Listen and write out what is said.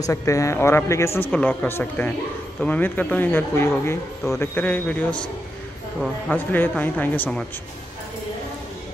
सकते हैं और एप्लीकेशंस को लॉक कर सकते हैं। तो मैं उम्मीद करता हूँ ये हेल्प हुई होगी। तो देखते रहिए वीडियोस। तो आज के लिए इतना ही, thank you so much.